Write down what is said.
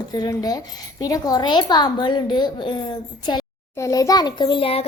കൊടുത്തിട്ടുണ്ട്. പിന്നെ കുറേ പാമ്പുകളുണ്ട്. ചിലത് അനക്കമില്ല.